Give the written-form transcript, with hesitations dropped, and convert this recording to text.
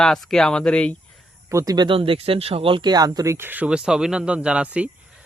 আজকে আমাদের এই প্রতিবেদন দেখছেন সকলকে আন্তরিক শুভেচ্ছা অভিনন্দন জানাচ্ছি।